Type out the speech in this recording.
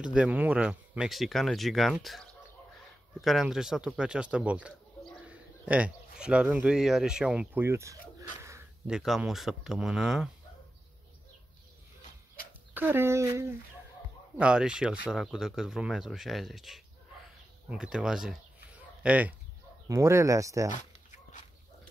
De mură mexicană gigant pe care am dresat-o pe această boltă. Și la rândul ei are și ea un puiuț de cam o săptămână, care are și el săracul decât vreo 1,60 m în câteva zile. Murele astea